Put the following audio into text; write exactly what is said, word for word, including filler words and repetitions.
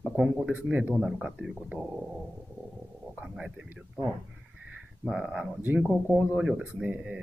まあ、今後ですね、どうなるかということを考えてみると、まあ、あの人口構造上ですね、